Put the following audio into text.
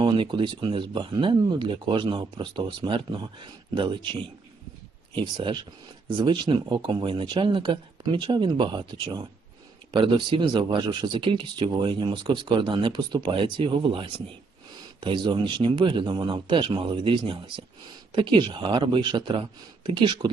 Кудись у незбагненну для кожного простого смертного далечінь. І все ж, звичним оком воєначальника помічав він багато чого. Передовсім він зауважив, що за кількістю воїнів Московська орда не поступається його власній. Та й зовнішнім виглядом вона теж мало відрізнялася. Такі ж гарби й шатра, такі ж.